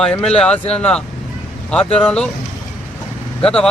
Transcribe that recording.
MLA ఆశీనన్న ఆధ్వర్యంలో గత